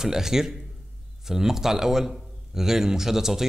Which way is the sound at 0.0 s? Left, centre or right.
Centre.